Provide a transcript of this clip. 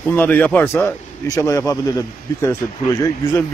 Bunları yaparsa inşallah yapabilirler. Biterse proje güzel.